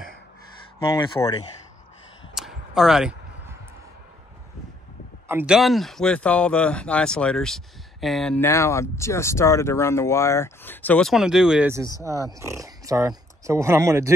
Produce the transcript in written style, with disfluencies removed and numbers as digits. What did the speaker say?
I'm only 40. Alrighty. I'm done with all the isolators, and now I've just started to run the wire. So what's going to do is sorry. So what I'm going to do